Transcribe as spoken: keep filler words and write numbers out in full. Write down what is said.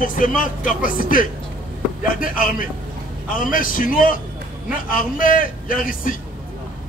Renforcement capacité ya deux armées, armée chinois na armée ya Russie.